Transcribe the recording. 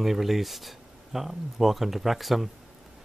Released Welcome to Wrexham.